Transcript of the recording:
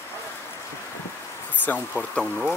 Esse é um portão novo.